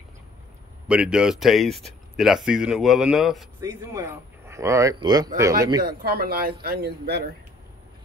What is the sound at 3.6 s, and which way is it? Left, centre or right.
Speech, centre.